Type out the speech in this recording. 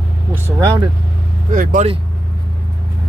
We're surrounded. Hey, buddy.